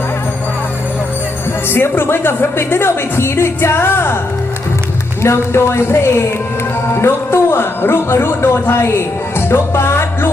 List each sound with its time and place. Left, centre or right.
1.6 s a woman's voice: left
5.2 s a woman's voice: left